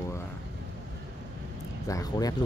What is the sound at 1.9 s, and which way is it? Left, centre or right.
Speech, centre.